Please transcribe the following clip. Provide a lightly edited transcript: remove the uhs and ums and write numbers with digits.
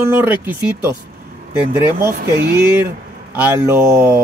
Son los requisitos? Tendremos que ir a los